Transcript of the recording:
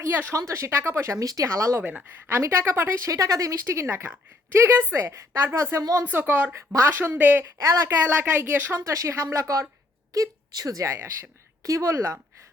ইয়া সন্ত্রাসী টাকা পয়সা মিষ্টি হালাল হবে না। আমি টাকা পাঠাই, সেই টাকা দিয়ে মিষ্টি কিনা খা, ঠিক আছে? তারপর হচ্ছে মঞ্চ কর, ভাষণ দে, এলাকা এলাকায় গিয়ে সন্ত্রাসী হামলা কর, কিচ্ছু যায় আসে না। কি বললাম?